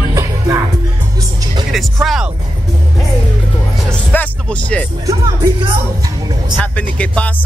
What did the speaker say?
Look at this crowd. This is festival shit. Come on, Pico. Happening, que pasa?